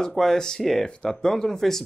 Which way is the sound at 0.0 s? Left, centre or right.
Centre.